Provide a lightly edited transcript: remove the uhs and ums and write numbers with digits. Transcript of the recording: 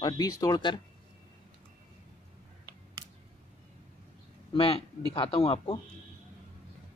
और बीज तोड़कर मैं दिखाता हूँ आपको।